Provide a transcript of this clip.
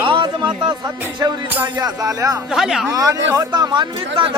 आज माता सती शौरी जाग्या झाल्या झाल्या. आणि होता मानवीचा.